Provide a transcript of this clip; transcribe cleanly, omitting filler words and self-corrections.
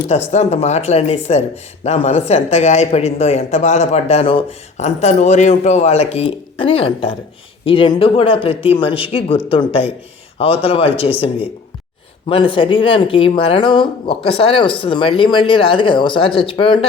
వస్తే అంత మాట్లాడేస్తారు, నా మనసు ఎంత గాయపడిందో, ఎంత బాధపడ్డానో, అంత నోరేమిటో వాళ్ళకి అని అంటారు. ఈ రెండు కూడా ప్రతి మనిషికి గుర్తుంటాయి, అవతల వాళ్ళు చేసినవి. మన శరీరానికి మరణం ఒక్కసారే వస్తుంది, మళ్ళీ మళ్ళీ రాదు కదా. ఒకసారి చచ్చిపోయి ఉంటే.